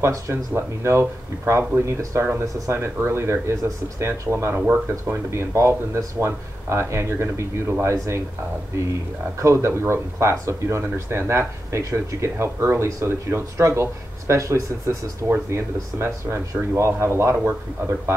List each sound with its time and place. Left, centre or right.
0.0 s speech: right